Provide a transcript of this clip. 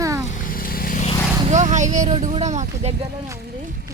ఇగో highway road కూడా మాకు దగ్గరలోనే ఉంది.